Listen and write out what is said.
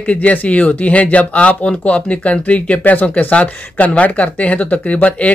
जैसी ही होती हैं। जब आप उनको अपनी कंट्री के पैसों के साथ कन्वर्ट करते हैं तो तकरीबन